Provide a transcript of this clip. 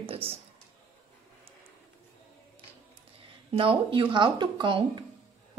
This. Now you have to count.